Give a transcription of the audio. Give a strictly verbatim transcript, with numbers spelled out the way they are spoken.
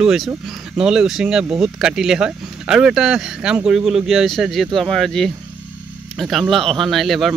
হৈছোঁ, নহ'লে উচিঙাই বহুত কাটিলে হয়। আৰু এটা কাম কৰিবলগীয়া হৈছে, যিহেতু আমাৰ আজি কামলা অহা নাই, লেবাৰ।